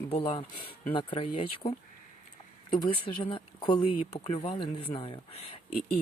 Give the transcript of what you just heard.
Була на краєчку висаджена, коли її поклювали, не знаю. І